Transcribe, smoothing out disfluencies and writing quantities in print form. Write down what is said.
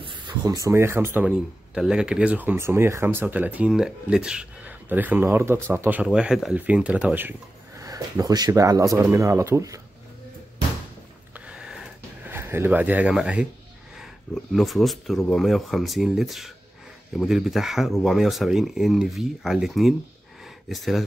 585، تلاجة كريازي 535 لتر، تاريخ النهارده 19/1/2023. نخش بقى على الأصغر منها على طول. اللي بعديها يا جماعة اهي No Frost 450 لتر، الموديل بتاعها 470 NV على الاتنين، استهلاك.